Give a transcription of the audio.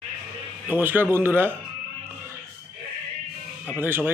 নমস্কার বন্ধুরা, আপনাদের সবাই।